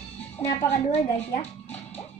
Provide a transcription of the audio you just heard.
Kenapa kedua guys ya?